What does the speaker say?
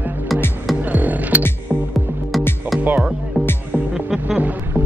A fart.